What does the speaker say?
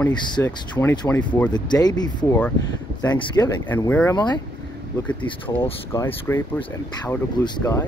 26, 2024, the day before Thanksgiving. And where am I? Look at these tall skyscrapers and powder blue sky.